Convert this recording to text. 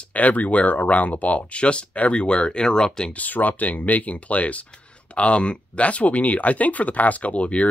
Everywhere around the ball, just everywhere, interrupting, disrupting, making plays. That's what we need. I think for the past couple of years,